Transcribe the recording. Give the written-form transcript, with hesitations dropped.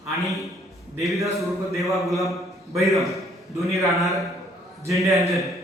आणि देवीदास उर्फ देवा गुलाब बहिरम, दोन्ही राहणार झेंडे अंजन.